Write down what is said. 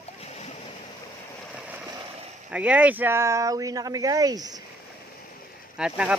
Guys, uwi na kami guys. At naka